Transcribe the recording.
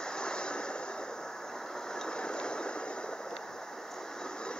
(no speech)